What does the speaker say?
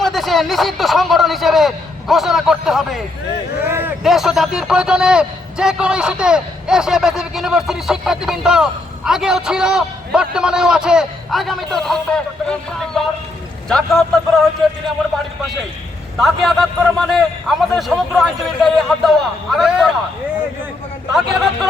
বাংলাদেশে নিষিদ্ধ সংগঠন হিসেবে ঘোষণা করতে হবে। দেশ ও জাতির প্রয়োজনে যে কোনো ইস্যুতে এশিয়া প্যাসিফিক ইউনিভার্সিটির শিক্ষার্থীবৃন্দ আগেও ছিল, বর্তমানেও আছে, আগামীতেও থাকবে। যাকে হত্যা করা হয়েছে তিনি আমার বাড়ির পাশেই। তাকে আঘাত করা মানে আমাদের সমগ্র আইনজীবীর গায়ে হাত দেওয়া, আঘাত করা। তাকে আঘাত করা।